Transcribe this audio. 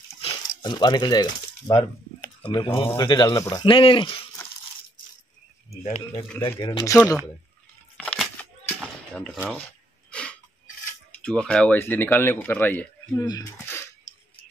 बाहर निकल जाएगा बाहर। अब मेरे को मुंह पकड़ के डालना पड़ा। नहीं नहीं नहीं, छोड़ दो। ध्यान रखना हो, चूहा खाया हुआ इसलिए निकालने को कर रहा है।